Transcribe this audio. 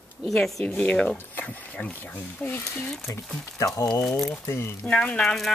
Yes, you do. Are you cute? I'm gonna eat the whole thing. Nom nom nom.